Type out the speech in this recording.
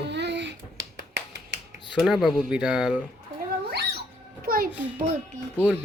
সোনা বাবু বিড়াল। পড়বি। পড়বি।